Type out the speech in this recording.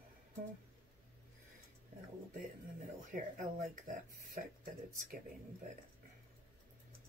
And a little bit in the middle here. I like that effect that it's giving, but.